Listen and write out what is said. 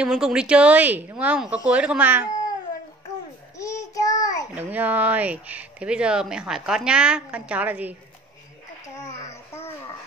Muốn cùng đi chơi, đúng không? Có cô ấy được không mà? Muốn cùng đi chơi. Đúng rồi. Thế bây giờ mẹ hỏi con nhá, con chó là gì? Con chó là to.